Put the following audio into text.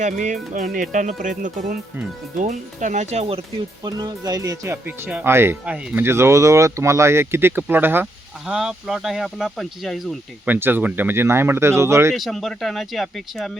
आम्ही नेटानं प्रयत्न करून 2 टनाच्या वरती उत्पन्न जाईल याची अपेक्षा आहे. आहे. म्हणजे जवळजवळ तुम्हाला हे किती प्लॉट आहे हा? हा प्लॉट आहे आपला 45 गुंठे. 45 गुंठे, म्हणजे नाही म्हटलं तर जवळजवळ 90 ते 100 टनाची अपेक्षा आम्ही.